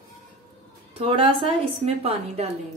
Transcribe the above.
थोड़ा सा इसमें पानी डालेंगे।